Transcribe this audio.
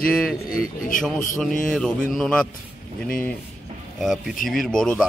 যে এই সমস্ত নিয়ে রবীন্দ্রনাথ, যিনি পৃথিবীর বড়